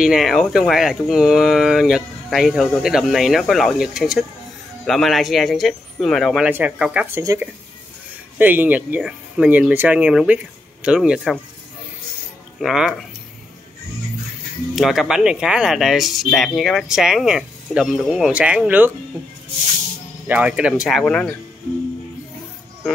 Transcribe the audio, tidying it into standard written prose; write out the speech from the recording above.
China, ủa chứ không phải là Trung Nhật. Tại vì thường thường cái đùm này nó có loại Nhật sản xuất, loại Malaysia sản xuất, nhưng mà đồ Malaysia cao cấp sản xuất. Nó y như Nhật vậy. Mình nhìn mình sơn nghe mình không biết, tưởng là Nhật không. Đó. Rồi cặp bánh này khá là đẹp nha các bác, sáng nha, đùm cũng còn sáng lướt. Rồi cái đùm sau của nó nè.